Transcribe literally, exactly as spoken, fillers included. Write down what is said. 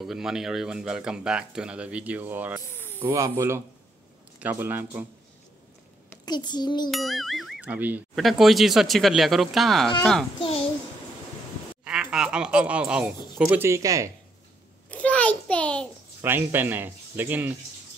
Good morning everyone, welcome back to another video. और को आप बोलो, क्या बोलना है आपको? कुछ नहीं बोलना। अभी बेटा कोई चीज़ तो अच्छी कर लिया करो। क्या क्या आओ आओ आओ आओ कोको चाहिए क्या है? Frying pan. Frying pan है, लेकिन।